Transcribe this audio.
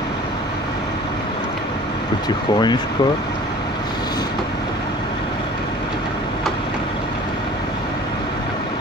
Потихонечку.